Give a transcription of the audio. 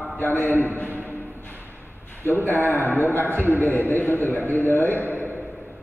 Cho nên chúng ta muốn vãng sinh về Tây Phương Cực Lạc thế giới.